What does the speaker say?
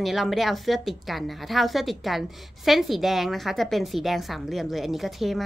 อันนี้เราไม่ได้เอาเสื้อติดกันนะคะ ถ้าเอาเสื้อติดกันเส้นสีแดงนะคะ จะเป็นสีแดงสามเหลี่ยมเลย อันนี้ก็เท่มาก